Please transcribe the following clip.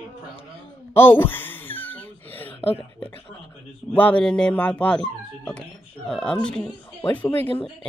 Oh. Okay. Robert and then my body. Okay. I'm just gonna wait for Megan.